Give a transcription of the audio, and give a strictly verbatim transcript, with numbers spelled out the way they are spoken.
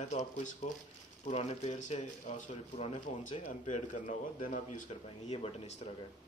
है तो आपको इसको पुराने पेयर से सॉरी पुराने फ़ोन से अनपेयर्ड करना होगा, then आप यूज़ कर पाएंगे। ये बटन इस तरह का है।